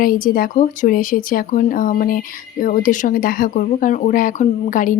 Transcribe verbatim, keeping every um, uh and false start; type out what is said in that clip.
এই যে দেখো চলে এসেছে এখন, মানে ওদের সঙ্গে দেখা করব, কারণ ওরা এখন গাড়ি।